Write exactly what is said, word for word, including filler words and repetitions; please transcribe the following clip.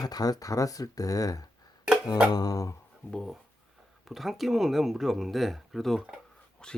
다 달았을 때, 어, 뭐 보통 한 끼 먹는 데는 무리 없는데, 그래도 혹시.